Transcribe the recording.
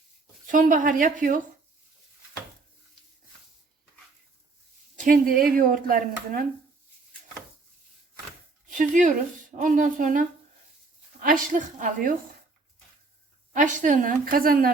Sonbahar yapıyor. Kendi ev yoğurtlarımızla süzüyoruz. Ondan sonra açlık alıyor. Açlığını kazanlar.